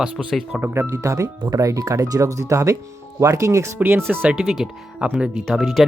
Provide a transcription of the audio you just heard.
Passport size photograph দিতে হবে, voter ID কার্ডের জেরক্স দিতে হবে, ওয়ার্কিং এক্সপিরিয়েন্সের সার্টিফিকেট আপনাদের দিতে হবে। রিটার্ন।